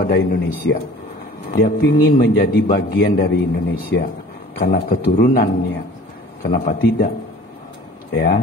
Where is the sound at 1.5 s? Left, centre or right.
Left.